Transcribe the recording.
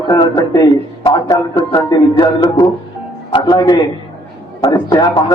పాఠశాల నుంచి వచ్చినటువంటి విద్యార్థులకు, అట్లాగే మరి స్టాఫ్.